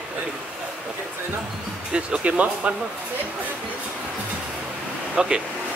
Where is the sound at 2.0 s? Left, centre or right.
Right.